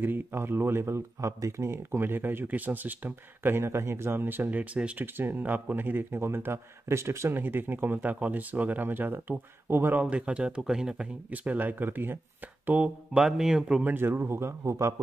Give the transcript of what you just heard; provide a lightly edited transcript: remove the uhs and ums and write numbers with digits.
Degree और low level आप देखने को मिलेगा। एजुकेशन सिस्टम कहीं ना कहीं एग्जामिनेशन लेट से रिस्ट्रिक्शन आपको नहीं देखने को मिलता, रिस्ट्रिक्शन नहीं देखने को मिलता कॉलेज वगैरह में ज़्यादा। तो ओवरऑल देखा जाए तो कहीं ना कहीं इस पर लाइक करती है। तो बाद में ये इम्प्रूवमेंट ज़रूर होगा। होप आपको।